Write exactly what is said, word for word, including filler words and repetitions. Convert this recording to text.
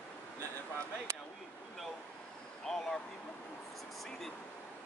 Now, if I may, now we, we know all our people who succeeded.